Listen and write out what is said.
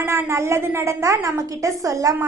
ஆனா நல்லது நடந்தா நம்ம கிட்ட சொல்ல.